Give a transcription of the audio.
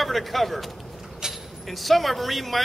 Cover to cover. And some of them are even my